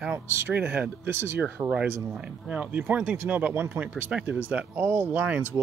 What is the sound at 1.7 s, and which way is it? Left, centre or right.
Speech, right.